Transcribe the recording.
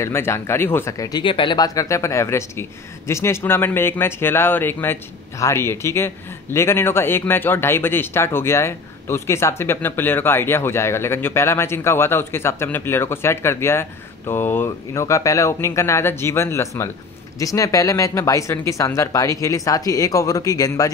में जानकारी हो सके, ठीक है। पहले बात करते हैं अपन एवरेस्ट की, जिसने इस टूर्नामेंट में एक मैच खेला है और एक मैच हारी है, ठीक है। लेकिन इनका एक मैच और 2:30 बजे स्टार्ट हो गया है, तो उसके हिसाब से भी अपने प्लेयरों का आइडिया हो जाएगा। लेकिन जो पहला मैच इनका हुआ था उसके हिसाब से हमने प्लेयरों को सेट कर दिया है। तो इनका पहला ओपनिंग करना आया था जीवन लसमल, जिसने पहले मैच में 22 रन की शानदार पारी खेली, साथ ही एक ओवर की गेंदबाजी।